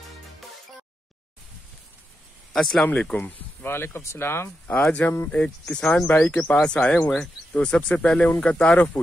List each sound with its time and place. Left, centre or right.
2.5 s speech: centre
2.9 s speech: left
3.6 s speech: left
4.6 s speech: left
5.3 s speech: left